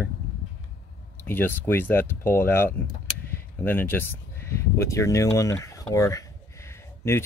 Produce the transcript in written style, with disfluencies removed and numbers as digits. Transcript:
You just squeeze that to pull it out, and then it just, with your new one or new